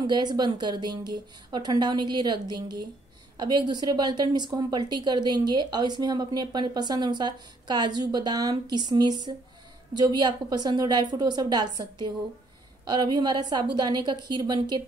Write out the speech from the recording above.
Gas बंद कर देंगे और ठंडा होने के लिए रख देंगे। अब एक दूसरे बर्तन में इसको हम पलटी कर देंगे और इसमें हम अपने पसंद अनुसार काजू, बादाम, किशमिश, जो भी आपको पसंद हो ड्राई फ्रूट, वो सब डाल सकते हो। और अभी हमारा साबूदाने का खीर बनके।